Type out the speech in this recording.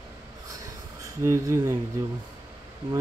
Je l'ai dit dans la vidéo.